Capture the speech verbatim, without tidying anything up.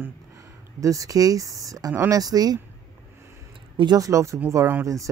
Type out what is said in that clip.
This case, and honestly, we just love to move around in